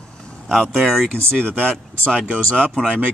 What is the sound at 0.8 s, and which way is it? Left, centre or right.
Speech, centre.